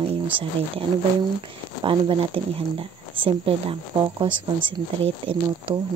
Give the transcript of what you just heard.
Iyong sarili. Ano ba yung, paano ba natin ihanda? Simple lang. Focus, concentrate, and no to.